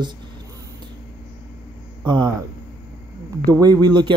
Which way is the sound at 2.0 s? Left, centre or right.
Centre.